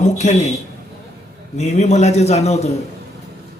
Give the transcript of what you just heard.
प्रामुख्याने नेहमी मला जे जाणवतं.